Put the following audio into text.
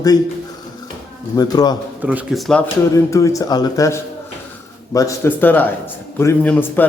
Дмитро трошки слабше орієнтується, але теж, бачите, старається. Порівняно з